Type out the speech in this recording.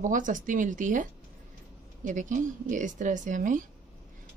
बहुत सस्ती मिलती है। ये देखें, ये इस तरह से हमें।